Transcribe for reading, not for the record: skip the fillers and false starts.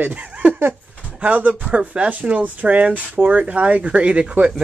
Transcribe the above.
How the professionals transport high-grade equipment.